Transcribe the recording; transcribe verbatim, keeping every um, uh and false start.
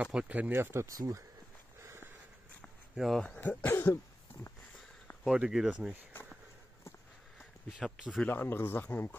Habe heute keinen Nerv dazu. Ja, heute geht das nicht. Ich habe zu viele andere Sachen im Kopf.